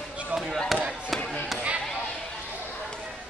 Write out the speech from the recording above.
She called me right back.